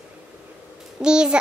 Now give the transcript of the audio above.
These